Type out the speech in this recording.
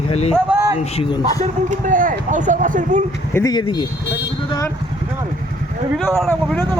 খালি মুন্সিগঞ্জ। এদিকে এদিকে। ভিডিও।